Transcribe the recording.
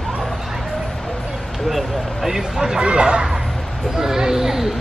Are you supposed to do that?